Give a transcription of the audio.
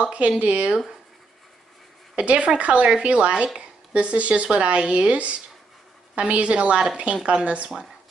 Can do a different color if you like. This is just what I used. I'm using a lot of pink on this one.